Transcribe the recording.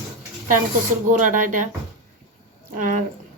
টান কচুর গোড়াটা এটা। আর।